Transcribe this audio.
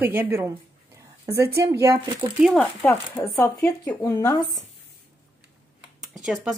Я беру. Затем я прикупила, так, салфетки у нас, сейчас посмотрим.